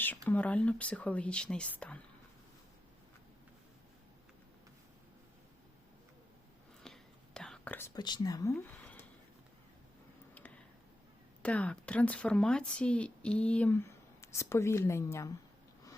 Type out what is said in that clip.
Морально-психологічний стан. Так, розпочнемо. Так, трансформації і сповільнення.